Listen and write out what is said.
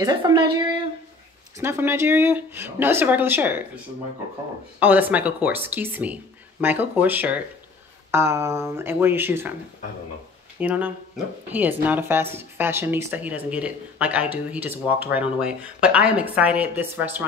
Is that from Nigeria? It's not from Nigeria? No, it's a regular shirt. This is Michael Kors. Oh, that's Michael Kors. Excuse me. Michael Kors shirt. And where are your shoes from? I don't know. You don't know? Nope. He is not a fashionista. He doesn't get it like I do. He just walked right on the way. But I am excited. This restaurant.